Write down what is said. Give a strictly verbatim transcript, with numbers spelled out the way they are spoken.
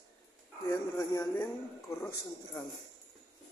Leandro Alem, Correo Central.